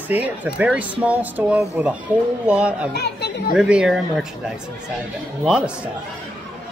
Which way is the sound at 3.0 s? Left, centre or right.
Left.